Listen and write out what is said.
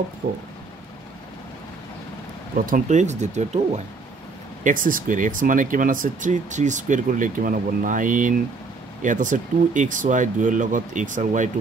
4। প্ৰথমটো এক্স, দ্বিতীয়টো Y. X square, x মানে কিমান আছে? 3। 3 স্কুৱেৰ কৰিলে কিমান হ'ব? 9। ইয়াত আছে 2xy, দুইৰ লগত এক্স আৰু ৱাইটো।